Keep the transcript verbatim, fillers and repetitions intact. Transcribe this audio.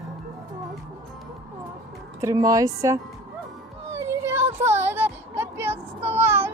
Тримайся. Ребята, это капец страшно.